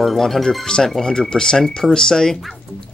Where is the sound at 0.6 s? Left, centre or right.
Left.